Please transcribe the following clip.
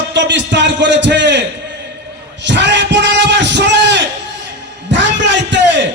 বিস্তার করেছে। 15.5 বৎসরে ধামরাইতে।